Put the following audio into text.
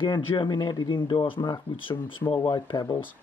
Again, germinated indoors, marked with some small white pebbles.